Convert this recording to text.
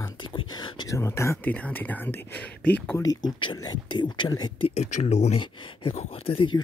Qui ci sono tanti tanti tanti piccoli uccelletti, uccelletti e uccelloni. Ecco, guardate gli